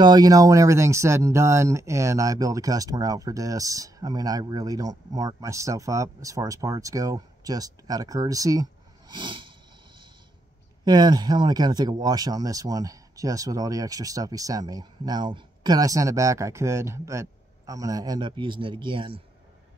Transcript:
So, you know, when everything's said and done and I build a customer out for this, I mean, I really don't mark my stuff up as far as parts go, just out of courtesy. And I'm going to kind of take a wash on this one, just with all the extra stuff he sent me. Now, could I send it back? I could, but I'm going to end up using it again.